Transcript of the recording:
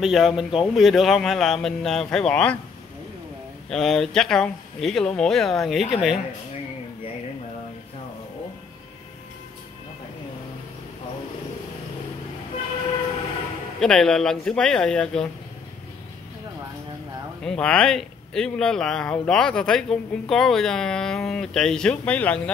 Bây giờ mình còn uống bia được không hay là mình phải bỏ? Chắc không? Nghỉ cái lỗ mũi, nghỉ cái miệng. Vậy để mà sao mà uống? Nó phải thôi. Cái này là lần thứ mấy rồi Cường? Không phải, ý của nó là hồi đó tao thấy cũng có chày xước mấy lần đó.